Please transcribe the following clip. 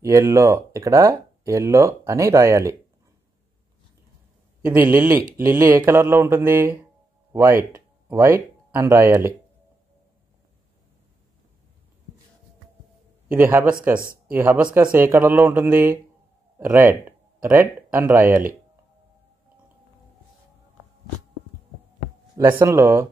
Yellow. ఇక్కడ yellow అని రాయాలి. ఇది లిల్లీ. లిల్లీ ఏ కలర్లో ఉంటుంది? వైట్. వైట్ అని రాయాలి. ఇది హైబిస్కస్. ఈ హైబిస్కస్ ఏ కలర్లో ఉంటుంది? రెడ్. రెడ్ అని రాయాలి. లెసన్లో.